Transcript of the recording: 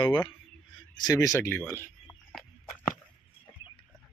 हुआ। इसे भी अगली बार।